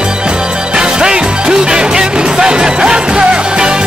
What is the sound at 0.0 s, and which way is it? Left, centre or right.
Music, right.